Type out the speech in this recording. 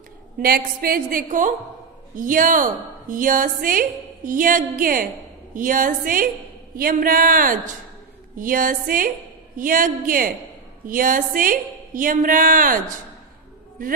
Next page देखो। य से यज्ञ, य से यमराज, य से यज्ञ, य से यमराज।